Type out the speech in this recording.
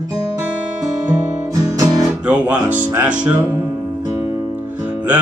Don't want to smash up. Let